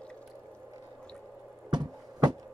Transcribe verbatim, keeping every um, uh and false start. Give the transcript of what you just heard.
(no speech)